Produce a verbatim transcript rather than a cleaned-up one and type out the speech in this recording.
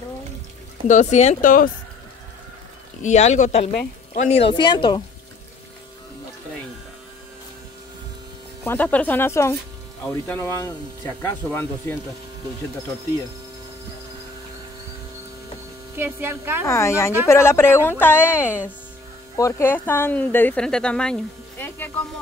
doscientos y algo tal vez. O ni doscientos. Unos treinta. ¿Cuántas personas son? Ahorita no van, si acaso van doscientas, doscientas tortillas. Que si alcanza. Ay, Angie, pero la pregunta es, ¿por qué están de diferente tamaño? Es que como